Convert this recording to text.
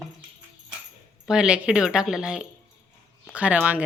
पहिला एक व्हिडिओ टाकलेला आहे खारा वांग्या.